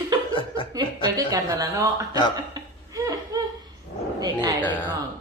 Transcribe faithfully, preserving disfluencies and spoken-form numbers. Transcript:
ก็คือกันนั่นล่ะเนาะ ครับ เลขไอเลขน้อง